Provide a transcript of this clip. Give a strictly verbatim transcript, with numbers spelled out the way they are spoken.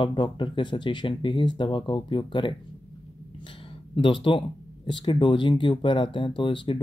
आप डॉक्टर के सजेशन पे ही इस दवा का उपयोग करें। दोस्तों, इसके डोजिंग के ऊपर आते हैं तो इसकी।